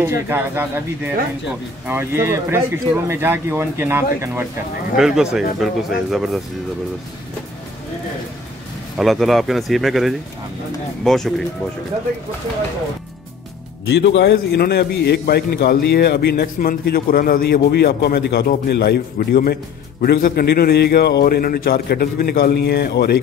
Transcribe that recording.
ये कागजात अभी दे रहे हैं इनको और ये प्रेस के शोरूम में जाके वो उनके नाम पे कन्वर्ट कर लेंगे। बिल्कुल सही है, बिल्कुल सही है, ज़बरदस्त जी, ज़बरदस्त। अल्लाह ताला आपके नसीब में करे जी। बहुत शुक्रिया, बहुत शुक्रिया जी। तो गाइस इन्होंने अभी एक बाइक निकाल दी है। अभी नेक्स्ट मंथ की जो कुरानंदाजी है वो भी आपको मैं दिखाता हूँ अपनी लाइव वीडियो में। वीडियो के साथ कंटिन्यू रहिएगा। और इन्होंने 4 कैटल्स भी निकालनी है और एक।